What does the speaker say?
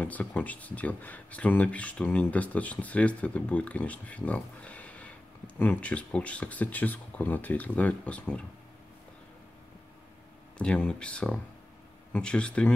Это закончится дело. Если он напишет, что у меня недостаточно средств, это будет, конечно, финал. Ну, через полчаса. Кстати, через сколько он ответил? Давайте посмотрим. Я ему написал. Ну, через 3 минуты.